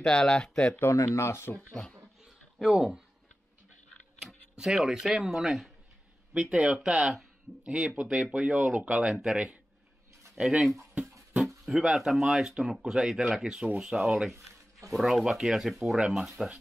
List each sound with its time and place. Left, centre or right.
0.0 s speech: centre
0.8 s speech: left
1.7 s speech: centre
2.2 s a sound: centre
4.6 s speech: centre; by 9.0 s right
9.0 s speech: centre
11.4 s a sound: centre
11.8 s speech: centre
13.4 s speech: centre
14.3 s a sound: right
14.9 s speech: centre